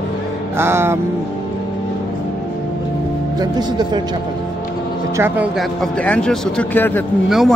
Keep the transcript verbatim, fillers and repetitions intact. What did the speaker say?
Um, then this is the third chapel, the chapel that of the angels who took care that no one.